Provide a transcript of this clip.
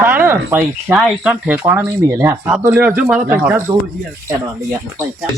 તાણ. પૈસા એકણ ઠેકાણા મેં મેલ્યા છે. આ તો લ્યો, હજુ મારા પૈસા જ જોવું છે યાર. હેડો લઈ આવો પૈસા.